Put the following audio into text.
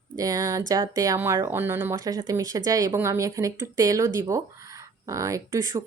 যাতে আমার অন্যান্য মশলার সাথে মিশে যায়। এবং আমি এখানে একটু তেলও দিব, একটু।